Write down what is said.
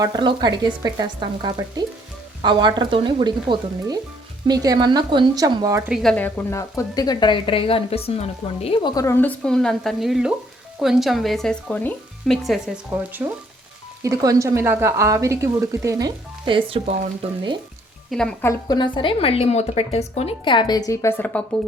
వాటర్లో కడిగేసి పెట్టేస్తాం కాబట్టి ఆ వాటర్తోనే ఉడికిపోతుంది. మీకేమన్నా కొంచెం వాటరీగా లేకుండా కొద్దిగా డ్రైగా అనిపిస్తుంది అనుకోండి, ఒక 2 స్పూన్లంత నీళ్లు కొంచెం వేసేసుకొని మిక్స్ చేసేసుకోవచ్చు. ఇది కొంచెం ఇలాగా ఆవిరికి ఉడికితేనే టేస్ట్ బాగుంటుంది. ఇలా కలుపుకున్నా సరే మళ్ళీ మూత పెట్టేసుకొని క్యాబేజీ పెసరపప్పు.